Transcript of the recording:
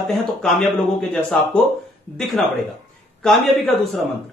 हैं तो कामयाब लोगों के जैसा आपको दिखना पड़ेगा। कामयाबी का दूसरा मंत्र।